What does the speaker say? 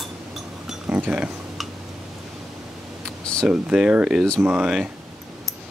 Okay. So there is my